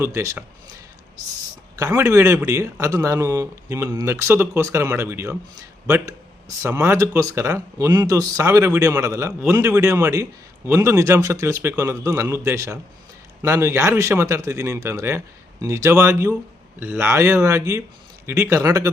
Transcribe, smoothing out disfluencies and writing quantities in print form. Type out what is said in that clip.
ಉದ್ದೇಶ. Comedy video ಬಿಡಿ, ಅದು ನಾನು ನಿಮ್ಮನ್ನು ನಗ್ಸೋದಕ್ಕೋಸ್ಕರ ಮಾಡೋ ವಿಡಿಯೋ. ಬಟ್ ಸಮಾಜಕ್ಕೋಸ್ಕರ 1000 ವಿಡಿಯೋ ಮಾಡೋದಲ್ಲ, ಒಂದು ವಿಡಿಯೋ ಮಾಡಿ ಒಂದು ನಿಜಾಂಶ ತಿಳಿಸ್ಬೇಕು ಅನ್ನೋದು ನನ್ನ ಉದ್ದೇಶ. ನಾನು ಯಾರ ವಿಷಯ ಮಾತಾಡ್ತಾ ಇದ್ದೀನಿ ಅಂತಂದರೆ, ನಿಜವಾಗಿಯೂ ಲಾಯರ್ ಆಗಿ ಇಡೀ ಕರ್ನಾಟಕದ.